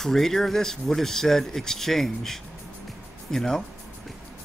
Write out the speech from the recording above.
Creator of this would have said exchange, you know?